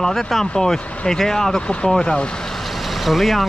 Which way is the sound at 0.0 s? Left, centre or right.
Centre.